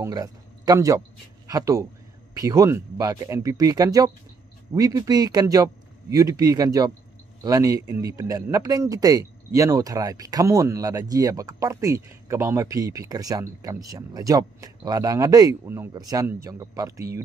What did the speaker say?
Congress kam jop. Hato phi hun ba ka NPP kan jop, VPP kan jop, UDP kan jop, lane independent? Na pdeng kitei, ïano tharai phi kham hun lada jia ba ka party kaba ma phi phi kyrshan kam shym la jop? Lada nga dei u nongkyrshan jong ka party.